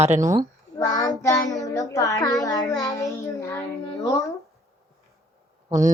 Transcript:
వాగ్దానములో పాలివారనై ఉన్నారనియు.